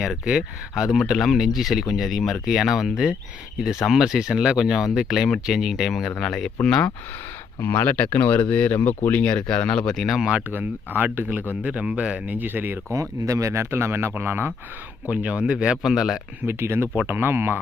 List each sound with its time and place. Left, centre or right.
0.0 s speech: centre
6.0 s speech: centre
7.6 s speech: left
9.1 s speech: centre
10.0 s speech: centre
10.5 s speech: right
11.6 s speech: right
12.9 s speech: right
13.7 s speech: right
14.1 s speech: right
15.1 s speech: right
15.5 s speech: centre
16.5 s speech: right